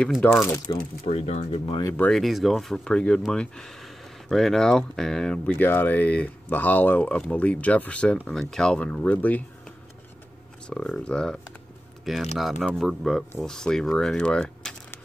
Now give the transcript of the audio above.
Even Darnold's going for pretty darn good money. Brady's going for pretty good money right now. And we got the hollow of Malik Jefferson and then Calvin Ridley. So there's that. Again, not numbered, but we'll sleeve her anyway.